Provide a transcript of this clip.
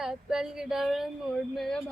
Apple ಗಿಡಗಳು ನೋಡ್ಮೇಲೆ.